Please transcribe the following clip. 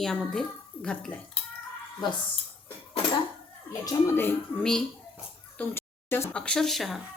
यामध्ये घातला आहे. बस, आता याच्यामध्ये मी तुमच्या अक्षरशः.